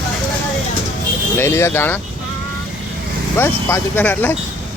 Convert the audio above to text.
લઈ લીધા દાણા? બસ 5 રૂપિયાના આટલા જ.